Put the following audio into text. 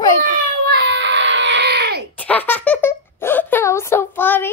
That was so funny.